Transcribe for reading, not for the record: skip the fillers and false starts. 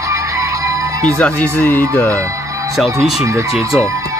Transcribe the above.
B4RC 是一个小提琴的节奏。